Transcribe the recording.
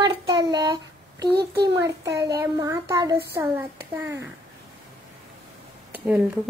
ಮಾಡ್ತಾಳೆ, ಪ್ರೀತಿ ಮಾಡ್ತಾಳೆ, ಮಾತಾಡಿಸಲ್ಲ. ಎಲ್ರಿಗೂ.